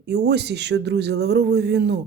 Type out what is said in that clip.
І ось іще, друзі, лавровий вінок.